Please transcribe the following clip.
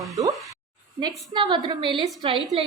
Next ನಾವು ಅದ್ರ ಮೇಲೆ ಸ್ಟ್ರೈಟ್ ಲೈನ್.